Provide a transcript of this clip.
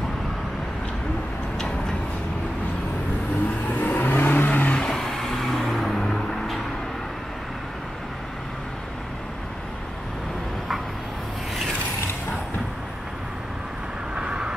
(no speech)